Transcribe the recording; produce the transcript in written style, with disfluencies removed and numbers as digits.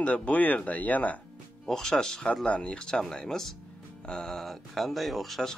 Endi bu yerda yana o'xshash hadlarni ixchamlaymiz. Qanday o'xshash?